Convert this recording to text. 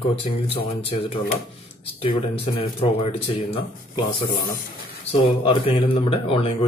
കോച്ചിങ്ങിൽ join ചെയ്തിട്ടുള്ള സ്റ്റുഡൻസിന് provide ചെയ്യുന്ന ക്ലാസ്സുകളാണ്. സോ ആർക്കെങ്കിലും നമ്മുടെ ഓൺലൈൻ